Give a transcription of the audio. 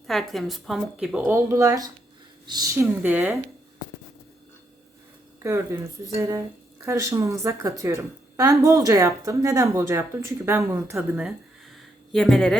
Tertemiz pamuk gibi oldular. Şimdi gördüğünüz üzere karışımımıza katıyorum. Ben bolca yaptım. Neden bolca yaptım? Çünkü ben bunun tadını yemelere